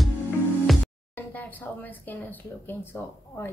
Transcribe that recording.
And that's how my skin is looking, so oily.